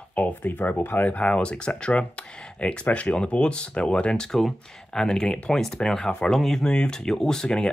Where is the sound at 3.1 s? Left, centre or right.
Left.